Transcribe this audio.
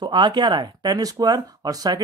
तो आ क्या रहा है, टेन स्क्वायर और सेकंड।